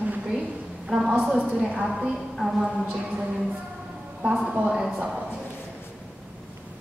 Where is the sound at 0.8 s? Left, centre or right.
Centre.